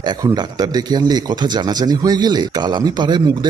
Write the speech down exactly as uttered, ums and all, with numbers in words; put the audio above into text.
এখন ডাক্তার ডেকে আনলে এ কথা জানাজানি হয়ে গেলে কাল আমি পাড়ায় মুখ।